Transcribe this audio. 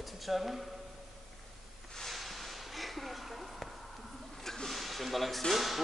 Zielscheibe. Schön balanciert.